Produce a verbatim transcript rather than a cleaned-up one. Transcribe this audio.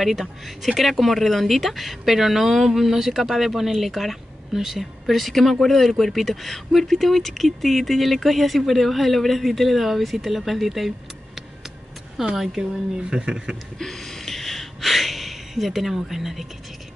Carita. Sé que era como redondita, pero no, no soy capaz de ponerle cara. No sé. Pero sí que me acuerdo del cuerpito. Un cuerpito muy chiquitito. Yo le cogía así por debajo de los bracitos y le daba besito en la pancita y... Ay, qué bonito. Ay, ya tenemos ganas de que llegue.